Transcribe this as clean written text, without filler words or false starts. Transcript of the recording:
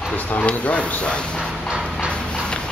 This time on the driver's side.